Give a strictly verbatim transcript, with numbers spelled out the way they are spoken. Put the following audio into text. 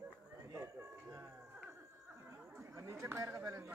नीचे पैर का बैलेंस।